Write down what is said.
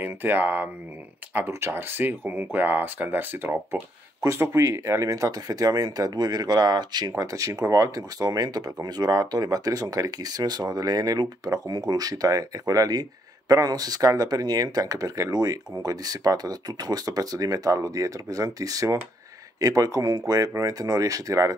A bruciarsi o comunque a scaldarsi troppo. Questo qui è alimentato effettivamente a 2,55 volt in questo momento, perché ho misurato, le batterie sono carichissime, sono delle Eneloop, però comunque l'uscita è quella lì, però non si scalda per niente, anche perché lui comunque è dissipato da tutto questo pezzo di metallo dietro pesantissimo, e poi comunque probabilmente non riesce a tirare.